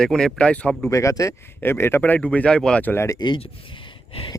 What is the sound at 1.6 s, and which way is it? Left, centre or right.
Speech, left.